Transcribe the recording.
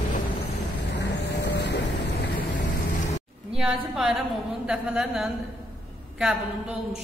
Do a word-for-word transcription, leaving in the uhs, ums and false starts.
Niyazi Bayramovun dəfələrlə qəbulunda olmuşam.